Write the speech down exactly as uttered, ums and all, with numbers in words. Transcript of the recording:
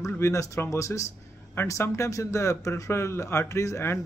Venous thrombosis, and sometimes in the peripheral arteries and